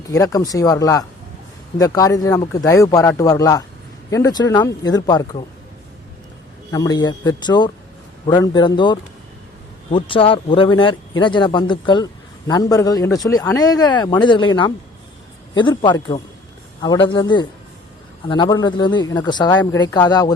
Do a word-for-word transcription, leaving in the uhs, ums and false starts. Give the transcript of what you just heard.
இரக்கம் செய்வார்களா, இந்த காரியத்தில் நமக்கு தயவு பாராட்டுவார்களா என்று சொல்லி நாம் எதிர்பார்க்கிறோம். நம்முடைய பெற்றோர், உடன் பிறந்தோர், உற்றார் உறவினர், இனஜன பந்துக்கள், நண்பர்கள் என்று சொல்லி அநேக மனிதர்களை நாம் எதிர்பார்க்கிறோம். அவரிடத்திலிருந்து, அந்த நபர்களிடத்திலிருந்து எனக்கு சகாயம் கிடைக்காதா?